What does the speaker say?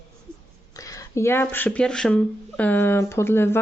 Ja przy pierwszym podlewaniu